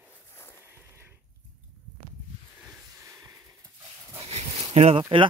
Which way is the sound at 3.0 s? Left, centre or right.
Right.